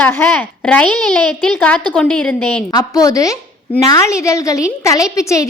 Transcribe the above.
ரயில் நிலையத்தில் காத்து கொண்டு இருந்தேன். அப்போது நாளிதழ்களின் தலைப்புச் செய்தி.